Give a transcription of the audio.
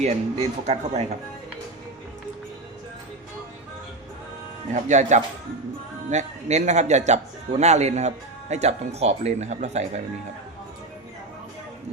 ลี่ยนเลนส์โฟกัสเข้าไปครับ นี่ครับอย่าจับ เน้นนะครับ อย่าจับตัวหน้าเลนส์นะครับ ให้จับตรงขอบเลนส์นะครับ แล้วใส่ไปแบบนี้ครับ